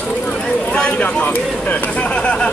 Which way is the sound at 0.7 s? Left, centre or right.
Centre.